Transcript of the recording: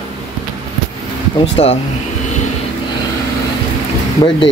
Kamusta? Birthday.